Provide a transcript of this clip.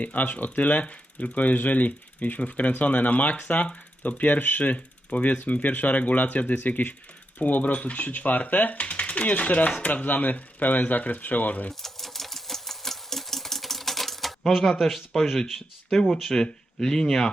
Aż o tyle, tylko jeżeli mieliśmy wkręcone na maksa, to pierwszy, powiedzmy, pierwsza regulacja to jest jakieś pół obrotu 3 czwarte. I jeszcze raz sprawdzamy pełen zakres przełożeń. Można też spojrzeć z tyłu, czy linia